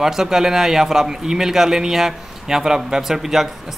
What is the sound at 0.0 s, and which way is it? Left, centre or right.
A man's voice, centre.